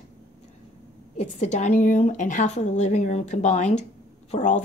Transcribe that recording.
It's the dining room and half of the living room combined for all